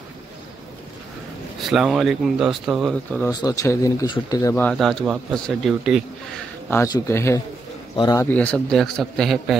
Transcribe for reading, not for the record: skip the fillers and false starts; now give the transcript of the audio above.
अस्सलाम वालेकुम दोस्तों। तो दोस्तों 6 दिन की छुट्टी के बाद आज वापस से ड्यूटी आ चुके हैं और आप ये सब देख सकते हैं।